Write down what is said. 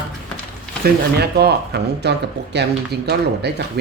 ซึ่งอันเนี้ยก็ผังวงจรกับโปรแกรมจริงๆ ก็โหลดได้จาก